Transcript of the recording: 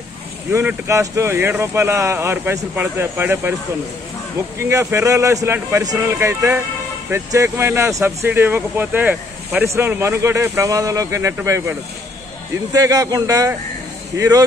Unit cost 7 రూపాయల 6 పైసలు పడే పరిస్థితి ఉన్నది. ముఖ్యంగా ఫెర్రోలాయిస్ లాంటి పరిశ్రమలకైతే ప్రత్యేకమైన సబ్సిడీ ఇవ్వకపోతే పరిశ్రమలు మనుగడే ప్రమాదంలోకి నెట్టబోయబడుతుంది. ఇంతేకాకుండా ఈరోజు